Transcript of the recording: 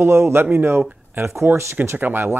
Below, let me know. And of course, you can check out my